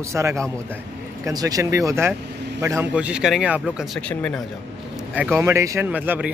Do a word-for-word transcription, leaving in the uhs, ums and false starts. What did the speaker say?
सारा काम होता है, कंस्ट्रक्शन भी होता है, बट हम कोशिश करेंगे आप लोग कंस्ट्रक्शन में ना जाओ। एकोमोडेशन मतलब।